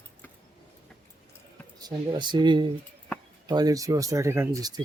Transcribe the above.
सुंदर अशी टॉयलेटची व्यवस्था या ठिकाणी दिसते.